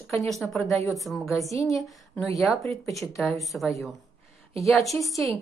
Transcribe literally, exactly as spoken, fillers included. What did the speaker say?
Конечно, продается в магазине, но я предпочитаю свое. Я частенько